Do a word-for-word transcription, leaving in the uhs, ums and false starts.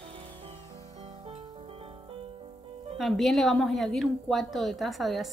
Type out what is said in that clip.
También le vamos a añadir un cuarto de taza de aceite.